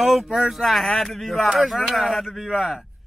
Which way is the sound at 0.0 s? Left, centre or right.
Centre.